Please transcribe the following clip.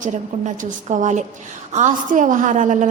జరగకుండా చూసుకోవాలి. ఆస్తి వ్యవహారాలలో.